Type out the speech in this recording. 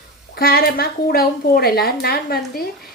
காரமாக கூடவும் போடலாம். நான் வந்து